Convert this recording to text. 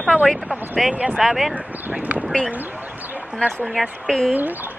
Favorito, como ustedes ya saben, pink, unas uñas pink.